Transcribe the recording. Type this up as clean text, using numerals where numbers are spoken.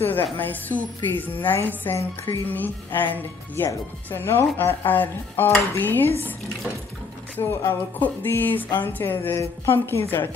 So that my soup is nice and creamy and yellow. So now I add all these. So I will cook these until the pumpkins are